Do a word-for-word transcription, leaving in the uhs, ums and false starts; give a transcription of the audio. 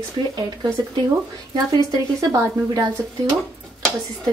भी ऐड कर सकते हो या फिर इस तरीके से बाद में भी डाल सकते हो। तो बस इस तरीके।